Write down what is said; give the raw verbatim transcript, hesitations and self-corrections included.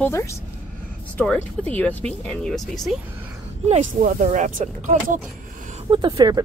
Holders, storage with a U S B and U S B C, nice leather wrap center console with a fair bit.